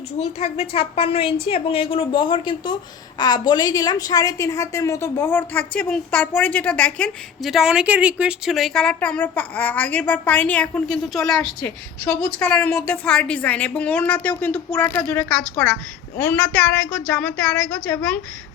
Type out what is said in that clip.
ঝুল থাকবে 56 ইঞ্চি এবং এগুলো বহর কিন্তু বলেই দিলাম 3.5 হাতের মতো বহর থাকছে। এবং তারপরে যেটা দেখেন, যেটা অনেকের রিকোয়েস্ট ছিল, এই কালারটা আমরা আগের বার পাইনি, এখন কিন্তু চলে আসছে সবুজ কালারের মধ্যে ফার ডিজাইন এবং ওড়নাতেও কিন্তু পুরাটা জুড়ে কাজ করা। ওড়নাতে 2.5 গজ, জামাতে 2.5 গজ এবং